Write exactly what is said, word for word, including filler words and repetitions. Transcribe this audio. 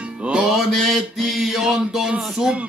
Των αιτίων των σου.